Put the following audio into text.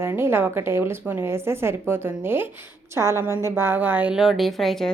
ఇలా 1 table spoon వేస్తే సరిపోతుంది. చాలామంది బాగా ఆయిల్లో డీప్ ఫ్రై.